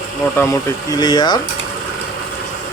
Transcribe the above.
মোটামুটি ক্লিয়ার।